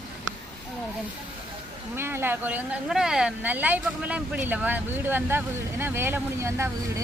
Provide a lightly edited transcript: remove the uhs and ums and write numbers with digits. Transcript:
உண்மையாக நல்லா இருக்கும். எங்கட நல்லாய் பக்கமெல்லாம் இப்படி இல்லை. வீடு வந்தால் வீடு, ஏன்னா வேலை முடிஞ்சு வந்தால் வீடு.